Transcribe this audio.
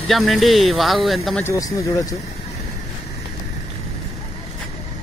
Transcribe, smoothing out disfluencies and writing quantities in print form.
Exam నుండి వాగు ఎంత మంచిగా వస్తుందో చూడొచ్చు.